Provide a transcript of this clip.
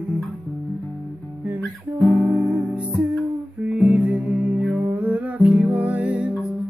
And if you're still breathing, you're the lucky ones.